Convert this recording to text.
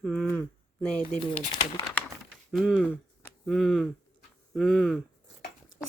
Ne demiyorduk tabii. Hmm. Hmm. Hmm.